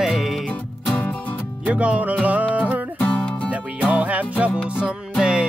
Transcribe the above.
You're gonna learn that we all have trouble someday.